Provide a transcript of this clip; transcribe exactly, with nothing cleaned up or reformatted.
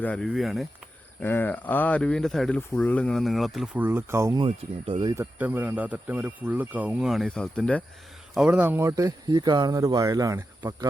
ഒരു അരുവിയാണ്. ഏഹ് ആ അരുവിന്റെ സൈഡിൽ ഫുള്ള് ഇങ്ങനെ നീളത്തിൽ ഫുള്ള് കവുങ്ങ് വെച്ചിരിക്കുന്നു കേട്ടോ. അത് ഈ തട്ടം വരെ ഉണ്ട്. ആ തട്ടം വരെ ഫുള്ള് കവുങ്ങാണ് ഈ സ്ഥലത്തിന്റെ. അവിടെ നിന്ന് അങ്ങോട്ട് ഈ കാണുന്നൊരു വയലാണ് പക്ക.